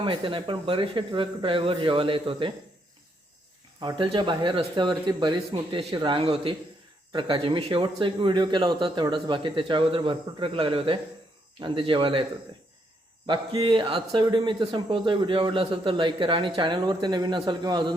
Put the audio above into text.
माहिती नाही, पण बरेचसे ट्रक ड्रायव्हर जेवायला येत होते. हॉटेलच्या बाहेर रस्त्यावरती बरीच मोठी अशी रांग होती ट्रकाची. मी शेवटचा एक व्हिडिओ केला होता तेवढाच, बाकी त्याच्या अगोदर भरपूर ट्रक लागले होते आणि ते जेवायला येत होते. बाकी आजचा व्हिडिओ मी इथे संपवतो. व्हिडिओ आवडला असेल तर लाईक करा आणि चॅनलवरती नवीन असाल किंवा अजून.